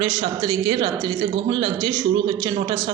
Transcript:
7 তারিখে রাত্রিতে গ্রহণ লাগছে, শুরু হচ্ছে 9টা।